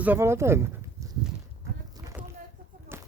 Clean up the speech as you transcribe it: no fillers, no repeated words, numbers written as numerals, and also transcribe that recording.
Zawala ten.